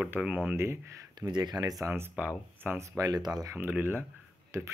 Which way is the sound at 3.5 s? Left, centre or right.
Right.